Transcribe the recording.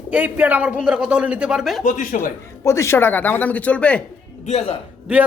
এই পেয়ারটা আমার বন্ধুরা কত হলে নিতে পারবে? 2500 ভাই। 2500 টাকা। দাম কি চলবে? 2000। 2000।